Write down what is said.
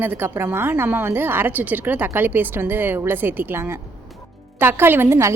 அதுக்கப்புறமா நம்ம வந்து அரைச்சி வச்சிருக்கிற தக்காளி பேஸ்ட் வந்து உள்ளே சேர்த்திக்கலாங்க. தக்காளி வந்து நல்லா